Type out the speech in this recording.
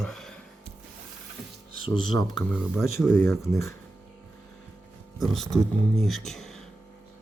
Що з жабками, ви бачили, як в них ростуть ніжки?